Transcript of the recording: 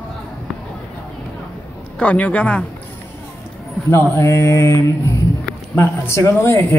Coniuga, ma. No, ma secondo me.